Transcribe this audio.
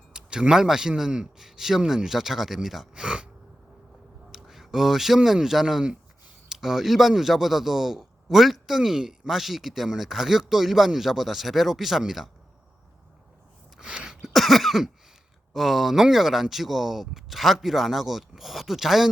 정말 맛있는 씨 없는 유자차가 됩니다. 씨 없는 유자는 일반 유자보다도 월등히 맛이 있기 때문에 가격도 일반 유자보다 3배로 비쌉니다. 농약을 안 치고 화학비료 안 하고 모두 자연.